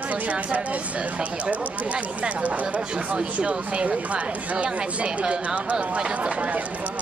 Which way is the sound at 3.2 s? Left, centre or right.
Right.